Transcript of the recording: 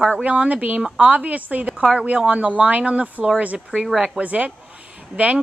Cartwheel on the beam. Obviously, the cartwheel on the line on the floor is a prerequisite. Then